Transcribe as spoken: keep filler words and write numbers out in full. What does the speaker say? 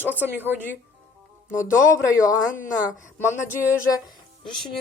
O co mi chodzi? No dobra, Joanna. Mam nadzieję, że, że się nie